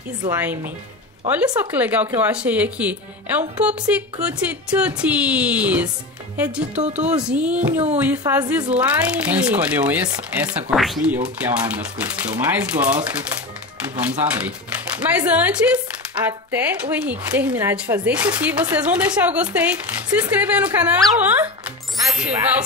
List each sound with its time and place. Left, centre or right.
0.2 s speech: centre
6.8 s speech: right
7.2 s speech: centre